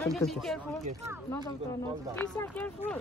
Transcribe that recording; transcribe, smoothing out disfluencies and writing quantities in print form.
Be careful. नजाऊ त, नजाऊ। Careful.